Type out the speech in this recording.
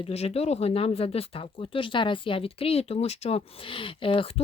Дуже дорого нам за доставку. Тож зараз я відкрию, тому що хто.